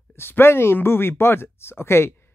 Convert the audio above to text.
spending movie budgets. Okay.